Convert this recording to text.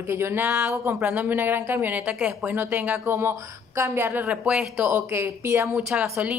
Porque yo nada hago comprándome una gran camioneta que después no tenga cómo cambiarle el repuesto o que pida mucha gasolina.